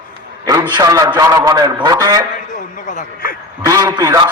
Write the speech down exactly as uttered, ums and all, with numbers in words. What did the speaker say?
ইনশাল্লাহ জনগণের ভোটে বিএনপি।